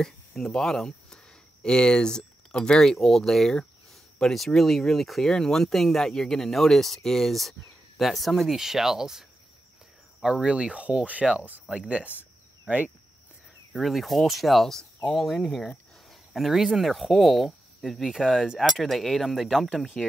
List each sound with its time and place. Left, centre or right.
0.0 s speech: centre
10.2 s speech: centre
13.7 s speech: centre